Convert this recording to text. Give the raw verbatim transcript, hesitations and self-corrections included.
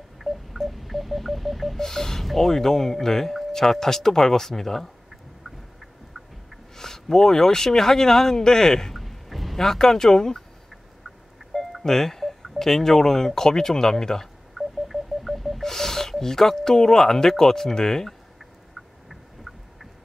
어이, 너무, 네. 자, 다시 또 밟았습니다. 뭐 열심히 하긴 하는데 약간 좀, 네, 개인적으로는 겁이 좀 납니다. 이 각도로 안 될 것 같은데.